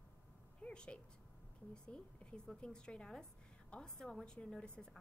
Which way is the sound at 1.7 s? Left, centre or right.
Centre.